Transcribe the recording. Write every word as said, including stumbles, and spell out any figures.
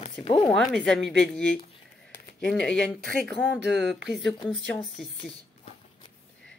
C'est beau, hein, mes amis béliers. Il y a une, il y a une très grande prise de conscience ici.